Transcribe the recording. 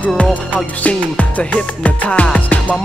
Girl, how you seem to hypnotize my.